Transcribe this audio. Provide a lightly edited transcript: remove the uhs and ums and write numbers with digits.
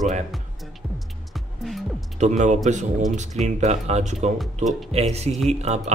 App. तो मैं वापस होम स्क्रीन पर आ चुका हूँ। तो ऐसी ही आप।